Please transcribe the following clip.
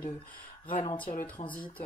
De ralentir le transit.